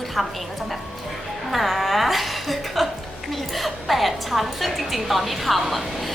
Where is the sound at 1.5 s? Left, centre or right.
Centre.